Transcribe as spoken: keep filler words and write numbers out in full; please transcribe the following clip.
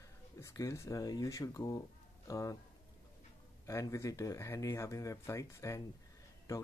Skills, uh, you should go uh, and visit uh, Henry Habin websites and talk.